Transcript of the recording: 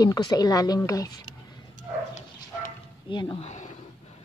Ko sa ilalim, guys. Yan oh.